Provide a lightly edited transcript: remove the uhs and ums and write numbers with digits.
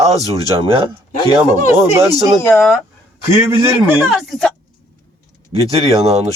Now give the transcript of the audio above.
Az vuracağım ya. Kıyamam. Ya ne kadar Oğlum ben sana ya. kıyabilir miyim? Getir yanağını.